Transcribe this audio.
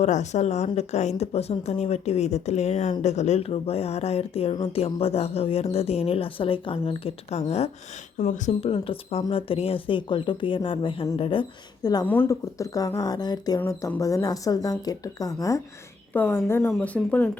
ஒரு அசல் ஆண்டுக்கு 5% தனி வட்டி விகிதத்தில் 7 ஆண்டுகளில் ரூபாய் 6750ஆக உயர்ந்தது எனில் அசலை காண்கன்னு கேட்டிருக்காங்க. நமக்கு simple interest formula தெரியும், S equal to PNR by 100. இதில் அமௌண்ட்டு கொடுத்துருக்காங்க 6750ன்னு, அசல் தான் கேட்டிருக்காங்க. இப்போ வந்து நம்ம சிம்பிள்.